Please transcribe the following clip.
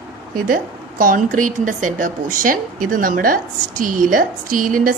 ഇത് കോൺക്രീറ്റിന്റെ centre portion, ഇത് നമ്മുടെ സ്റ്റീലിന്റെ.